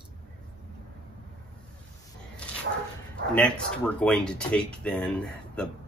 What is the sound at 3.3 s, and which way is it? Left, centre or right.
Speech, centre.